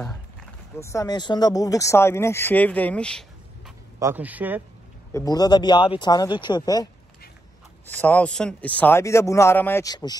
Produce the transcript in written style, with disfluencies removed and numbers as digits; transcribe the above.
Dostlarım en sonunda bulduk sahibini. Şu evdeymiş. Bakın şu ev. Burada da bir abi tanıdı köpeği. Sağ olsun. Sahibi de bunu aramaya çıkmış.